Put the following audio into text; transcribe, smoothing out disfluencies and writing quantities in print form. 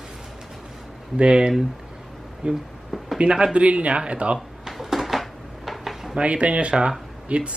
Then, yung pinaka-drill niya, ito. Makikita niyo siya. It's